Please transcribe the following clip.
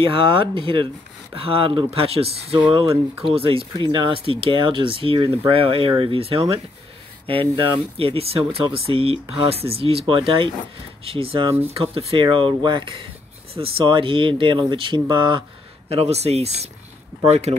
Hard, hit a hard little patch of soil and caused these pretty nasty gouges here in the brow area of his helmet. And yeah, this helmet's obviously past its use by date. She's copped a fair old whack to the side here and down along the chin bar, and obviously broken.